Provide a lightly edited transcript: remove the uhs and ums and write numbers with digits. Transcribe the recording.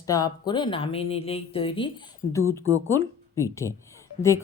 Of করে নামিয়ে নিলেই তৈরি দুধ গোকুল পিঠে। দেখুন।